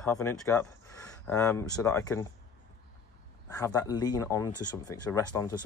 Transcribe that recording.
Half an inch gap, so that I can have that lean onto something, so rest onto something.